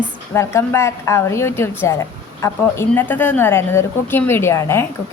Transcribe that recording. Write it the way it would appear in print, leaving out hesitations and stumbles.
Welcome back our YouTube channel. അപ്പോൾ ഇന്നത്തേതെന്ന് പറയുന്നത് ഒരു കുക്കിംഗ് വീഡിയോ ആണ്.